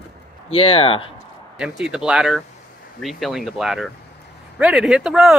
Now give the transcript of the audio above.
Yeah. Emptied the bladder, refilling the bladder. Ready to hit the road.